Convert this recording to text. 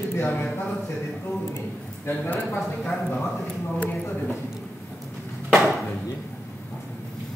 Diameter Z itu ini. Dan kalian pastikan bahwa titik nolnya itu ada di sini. Iya.